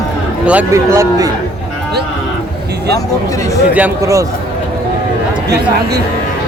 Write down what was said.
ফ্লেকভি, ফ্লেকভি। Friesian cross.